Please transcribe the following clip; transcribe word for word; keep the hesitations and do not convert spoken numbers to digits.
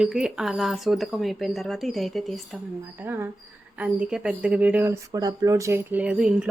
అలా సూతకం అయిపోయిన తర్వాత ఇదైతే తీస్తామన్నమాట. అందుకే పెద్దగా వీడియోస్ కూడా అప్లోడ్ చేయట్లేదు ఇంట్లో.